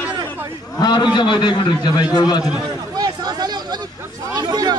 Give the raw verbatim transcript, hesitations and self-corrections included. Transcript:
हाँ रुक जा मोहित, एक मिनट रुक जा भाई, कोई बात नहीं।